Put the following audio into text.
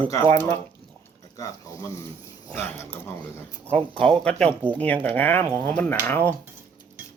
ก่อนเนาะ อากาศเขามันต่างกันกับเฮาเลยครับ เขาเจ้าปลูกอิหยังก็งาม ของเขามันหนาว